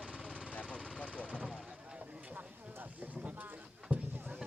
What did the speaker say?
แต่พอตรวจ